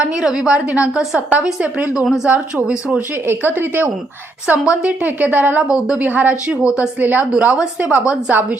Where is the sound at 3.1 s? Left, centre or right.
Right.